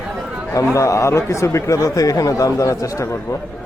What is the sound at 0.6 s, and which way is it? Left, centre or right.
Speech, left.